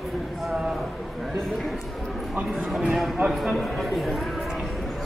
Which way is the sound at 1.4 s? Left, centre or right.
Centre.